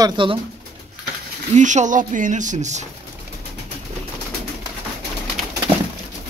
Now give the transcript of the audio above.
Çıkartalım. İnşallah beğenirsiniz.